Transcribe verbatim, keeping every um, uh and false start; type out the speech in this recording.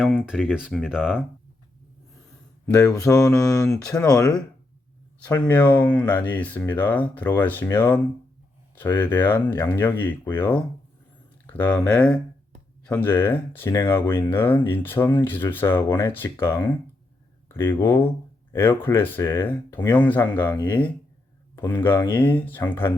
드리겠습니다. 네, 우선은 채널 설명란이 있습니다. 들어가시면 저에 대한 약력이 있고요. 그 다음에 현재 진행하고 있는 인천기술사학원의 직강, 그리고 에어클래스의 동영상 강의, 본강의, 장판.